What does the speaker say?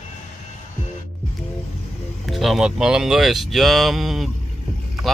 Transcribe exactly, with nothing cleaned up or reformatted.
Selamat malam guys, jam.